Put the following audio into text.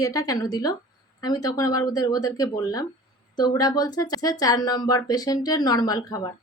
এটা কেন দিল? আমি তখন আবার ওদেরকে বললাম, তো ওরা বলছে 4 নম্বর পেশেন্টের নর্মাল খাবার।